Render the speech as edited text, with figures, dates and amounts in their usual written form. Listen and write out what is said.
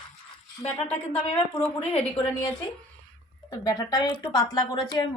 ব্যাটারটা কিন্তু আমি এবার পুরোপুরি রেডি করে নিয়েছি। তো ব্যাটারটা আমি একটু পাতলা করেছি, আমি।